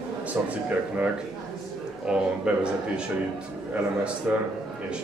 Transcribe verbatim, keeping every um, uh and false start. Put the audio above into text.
Szakcikkeknek a bevezetéseit elemezte, és